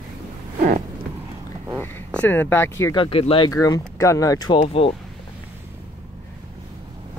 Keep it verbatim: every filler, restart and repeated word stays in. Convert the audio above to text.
Sitting in the back here, got good leg room, got another twelve volt.